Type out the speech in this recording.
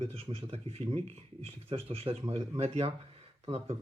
Też myślę taki filmik. Jeśli chcesz, to śledź moje media. To na pewno.